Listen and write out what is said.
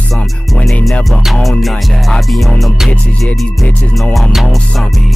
Some when they never own none. I be on them bitches, yeah, these bitches know I'm on something.